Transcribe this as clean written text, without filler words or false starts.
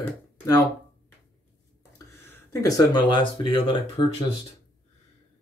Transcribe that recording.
Now, I think I said in my last video that I purchased